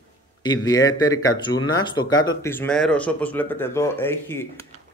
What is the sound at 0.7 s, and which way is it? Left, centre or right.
Speech, centre.